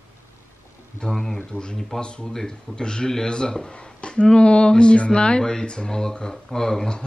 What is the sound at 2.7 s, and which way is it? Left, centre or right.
Speech, left.